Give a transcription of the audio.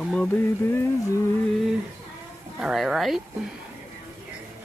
I'ma be busy. All right, right?